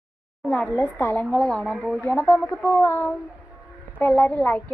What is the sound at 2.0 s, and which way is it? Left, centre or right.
A woman's voice, centre.